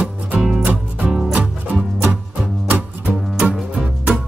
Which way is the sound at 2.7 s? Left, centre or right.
Right.